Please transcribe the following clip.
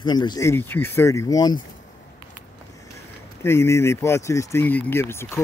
Number is 8231. Okay, you need any parts of this thing, you can give us a call.